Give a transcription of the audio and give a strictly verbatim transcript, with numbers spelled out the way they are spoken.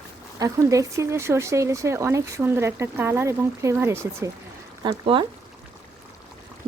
এখন দেখছি যে সর্ষে ইলিশে অনেক সুন্দর একটা কালার এবং ফ্লেভার এসেছে। তারপর।